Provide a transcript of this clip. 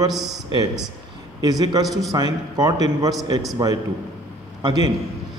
Inverse x is equals to sine cot inverse x by 2. Again,